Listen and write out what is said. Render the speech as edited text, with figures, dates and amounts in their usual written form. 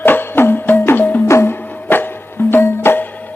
(no speech)